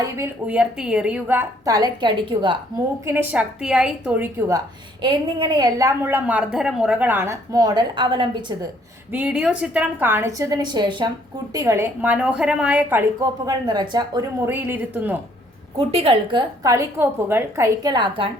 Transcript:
വായുവിൽ ഉയർത്തിയെറിയുക, തലയ്ക്കടിക്കുക, മൂക്കിന് ശക്തിയായി തൊഴിക്കുക എന്നിങ്ങനെയെല്ലാമുള്ള മർദ്ദനമുറകളാണ് മോഡൽ അവലംബിച്ചത്. വീഡിയോ ചിത്രം കാണിച്ചതിന് ശേഷം കുട്ടികളെ മനോഹരമായ കളിക്കോപ്പുകൾ നിറച്ച ഒരു മുറിയിലിരുത്തുന്നു. കുട്ടികൾക്ക് കളിക്കോപ്പുകൾ കൈക്കലാക്കാൻ.